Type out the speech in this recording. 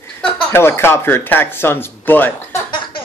Helicopter attacks son's butt.